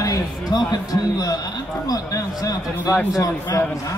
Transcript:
Talking to, I'm from up down south, you know, the Ozark Mountains.